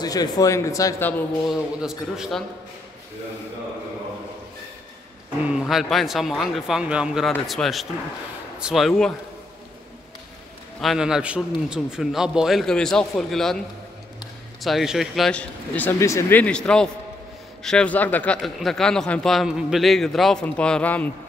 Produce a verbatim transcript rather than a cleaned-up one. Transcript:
Ich euch vorhin gezeigt habe, wo, wo das Gerüst stand. Um halb eins haben wir angefangen, wir haben gerade zwei Stunden, zwei Uhr, eineinhalb Stunden zum, für den Abbau. L K W ist auch vollgeladen, zeige ich euch gleich. Ist ein bisschen wenig drauf. Chef sagt, da kann, da kann noch ein paar Belege drauf, ein paar Rahmen.